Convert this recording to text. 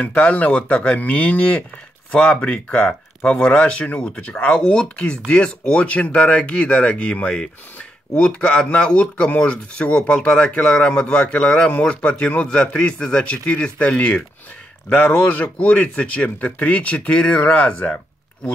Моментально вот такая мини-фабрика по выращиванию уточек. А утки здесь очень дорогие, дорогие мои. Утка, одна утка может всего 1,5 килограмма, 2 килограмма, может потянуть за 300, за 400 лир. Дороже курицы чем-то 3-4 раза.